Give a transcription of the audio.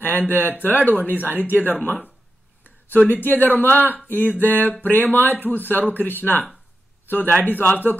And the third one is Anitya Dharma. So Nitya Dharma is the prema to serve Krishna. So that is also